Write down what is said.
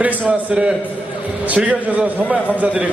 크리스마스를 즐겨주셔서 정말 감사드리고.